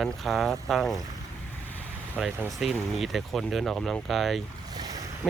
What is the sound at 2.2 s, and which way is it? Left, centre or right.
Speech, centre.